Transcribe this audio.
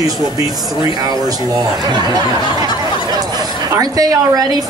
Will be 3 hours long. Aren't they already?